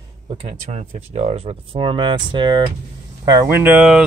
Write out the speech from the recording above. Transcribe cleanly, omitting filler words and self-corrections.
Looking at $250 worth of floor mats there. Power windows.